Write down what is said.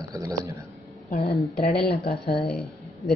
Casa de la señora. Para entrar en la casa de